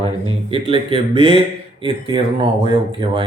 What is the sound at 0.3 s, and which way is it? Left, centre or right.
Speech, right.